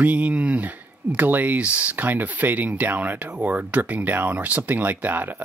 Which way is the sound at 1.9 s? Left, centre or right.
Right.